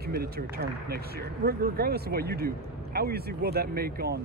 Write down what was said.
Committed to return next year. Regardless of what you do, how easy will that make on